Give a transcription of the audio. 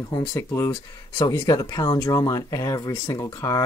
Homesick Blues. So he's got a palindrome on every single card.